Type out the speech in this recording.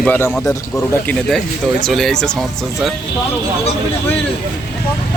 এবার আমাদের গরুটা কিনে দেয়, তো ওই চলে আইছে সমস্যা।